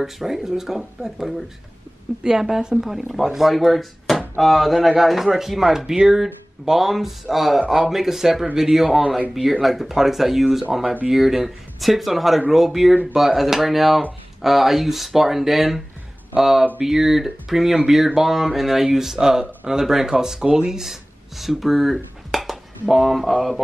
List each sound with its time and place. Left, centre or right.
0.0 s speech: centre